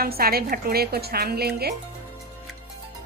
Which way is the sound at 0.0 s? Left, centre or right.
Right.